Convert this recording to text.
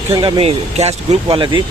ముఖ్యంగా మీ caste group వాళ్ళది.